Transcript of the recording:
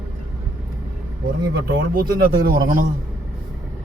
ഉറങ്ങിപ്പോ toll ബൂത്തിന്റെ അകത്തെങ്കിലും ഉറങ്ങണത്.